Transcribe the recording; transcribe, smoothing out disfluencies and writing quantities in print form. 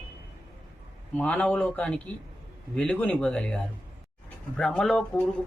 మానవలోకానికి వెలుగునివ్వగలిగారు. భ్రమలో కూరుకు.